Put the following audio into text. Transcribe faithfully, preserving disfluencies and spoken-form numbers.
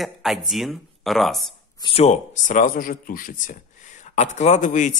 Один раз. Все, сразу же тушите. Откладываете.